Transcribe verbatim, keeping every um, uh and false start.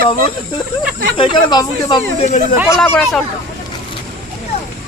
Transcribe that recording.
বাবু, সেইকাৰণে বাবুক দে, বাবুক দে কৰিছে। ক'লা বৰা চাউলটো।